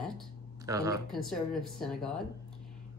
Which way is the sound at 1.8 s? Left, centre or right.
Centre.